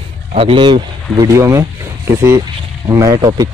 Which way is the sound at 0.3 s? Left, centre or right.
Right.